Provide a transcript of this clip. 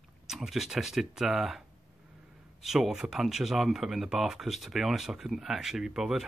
I've just tested sort of for punctures. I haven't put them in the bath because, to be honest, I couldn't actually be bothered.